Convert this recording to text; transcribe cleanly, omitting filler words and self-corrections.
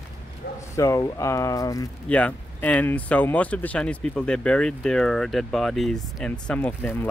So yeah, and so most of the Chinese people, they buried their dead bodies, and some of them